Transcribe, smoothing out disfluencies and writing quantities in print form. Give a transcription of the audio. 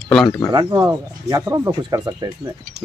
Plant में। Plant में होगा, यहाँ थोड़ा हम लोग कुछ कर सकते हैं इसमें।